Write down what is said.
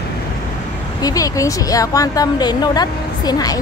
Quý vị, quý anh chị quan tâm đến lô đất xin hãy.